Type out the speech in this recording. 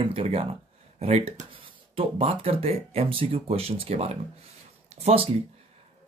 करके आना, राइट। तो बात करते हैं एमसीक्यू क्वेश्चंस के बारे में। फर्स्टली,